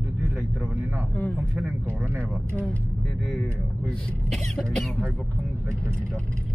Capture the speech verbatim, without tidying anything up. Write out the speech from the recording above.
ꯑꯗꯨꯗꯤ ꯂꯩꯇ꯭ꯔꯕꯅꯤꯅ ꯐꯪꯁꯟ ꯀꯧꯔꯅꯦꯕ꯫ ꯁꯤꯗꯤ ꯑꯩꯈꯣꯏ ꯀꯩꯅꯣ ꯍꯥꯏꯕ ꯈꯪ ꯂꯩꯇꯕꯤꯗ꯫